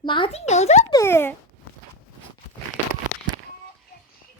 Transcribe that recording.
라진 여잔데.